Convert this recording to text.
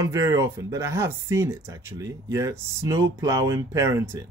Very often, but I have seen it actually. Yeah, snow plowing parenting.